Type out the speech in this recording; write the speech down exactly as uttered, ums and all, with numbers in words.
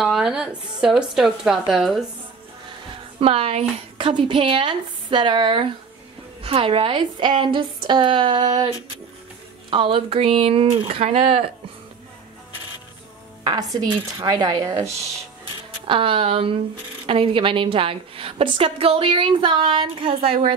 On, so stoked about those. My comfy pants that are high rise and just a olive green kind of acidy tie-dye-ish. Um, I need to get my name tag, but just got the gold earrings on because I wear